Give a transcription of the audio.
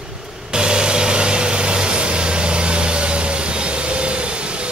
(no speech)